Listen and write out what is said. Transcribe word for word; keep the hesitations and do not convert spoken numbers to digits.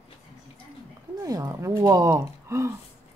크네요. 우와.